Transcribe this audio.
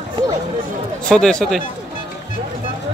Sode, sode.